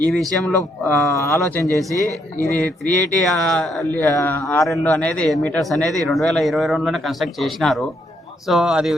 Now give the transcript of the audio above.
ఈ విషయంలో ఆలోచన చేసి ఇది 380 RL అనేది మీటర్స్ అనేది 2022లోనే కన్స్ట్రక్ట్ చేసినారు. సో అది.